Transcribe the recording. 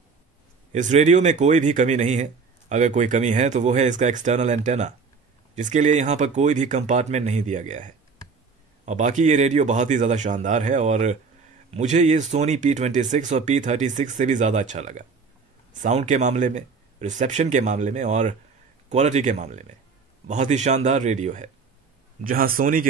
इस रेडियो में कोई भी कमी नहीं है। अगर कोई कमी है तो वो है इसका एक्सटर्नल एंटेना, जिसके लिए यहाँ पर कोई भी कंपार्टमेंट नहीं दिया गया है। और बाकी ये रेडियो बहुत ही ज़्यादा शानदार है और मुझे ये सोनी P26 और P36 से भी ज़्यादा अच्छा लगा। साउंड के मामले में, रिसेप्शन के मामले में और क्वालिटी के मामले में बहुत ही शानदार रेडियो है। जहां सोनी के